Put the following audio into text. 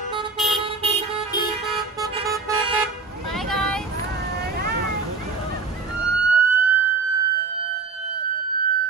Bye guys.